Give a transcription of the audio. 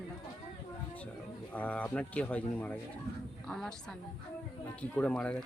আচ্ছা, আপনার কে হয় যিনি মারা গেছেন? আমার স্বামী। আর কি করে মারা গেছে?